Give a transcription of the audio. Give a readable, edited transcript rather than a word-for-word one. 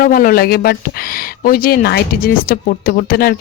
ভালো লাগে, বাট ওই যে নাইটি জিনিসটা পরতে পরতে না আর।